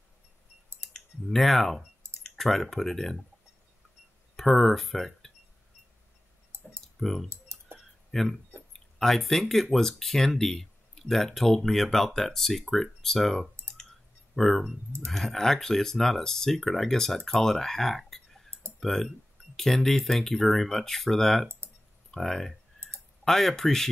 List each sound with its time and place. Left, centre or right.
1.3 s speech: centre
4.4 s speech: centre
7.0 s speech: centre
7.2 s typing: right
8.1 s speech: centre